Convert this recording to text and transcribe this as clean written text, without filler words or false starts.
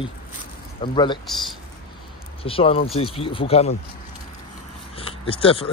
And relics to shine onto this beautiful cannon. It's definitely